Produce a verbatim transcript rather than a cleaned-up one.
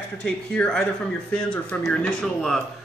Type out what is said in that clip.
Extra tape here, either from your fins or from your initial uh,